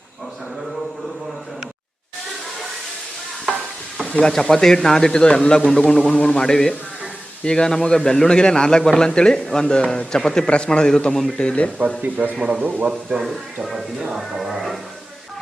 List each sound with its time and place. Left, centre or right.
4.2 s a man's voice: centre
11.1 s a man's voice: centre
11.3 s a man's voice: left
12.0 s speech: right
12.4 s speech: centre
13.2 s speech: centre